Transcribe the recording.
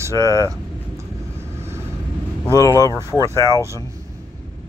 A little over 4,000.